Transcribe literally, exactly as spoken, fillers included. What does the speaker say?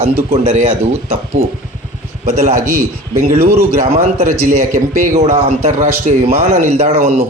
ಅಂದುಕೊಂಡರೆ ಅದು ತಪ್ಪು. ಬದಲಾಗಿ ಬೆಂಗಳೂರು ಗ್ರಾಮಾಂತರ ಜಿಲ್ಲೆಯ ಕೆಂಪೇಗೌಡ ಅಂತಾರಾಷ್ಟ್ರೀಯ ವಿಮಾನ ನಿಲ್ದಾಣವನ್ನು.